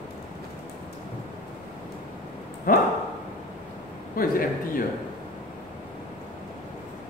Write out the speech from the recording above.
Huh? Why is it empty? Ah?